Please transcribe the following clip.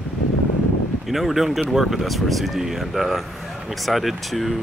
You know, we're doing good work with S4CD, and I'm excited to